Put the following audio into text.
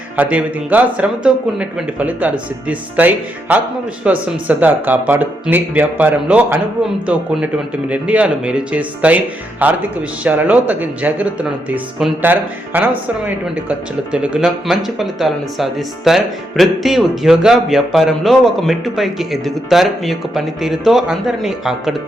అదేవిధంగా శ్రమతో కూడినటువంటి ఫలితాలు సిద్ధిస్తాయి. ఆత్మవిశ్వాసం సదా కాపాడుతుంది. వ్యాపారంలో అనుభవంతో కూడినటువంటి నిర్ణయాలు మేలు చేస్తాయి. ఆర్థిక విషయాలలో తగిన జాగ్రత్తలను తీసుకుంటారు. అనవసరమైనటువంటి ఖర్చులు తొలగిన మంచి ఫలితాలను సాధిస్తారు. వృత్తి, ఉద్యోగ, వ్యాపారంలో ఒక మెట్టుపైకి ఎదుగుతారు. మీ యొక్క పనితీరుతో అందరినీ ఆకడుతారు.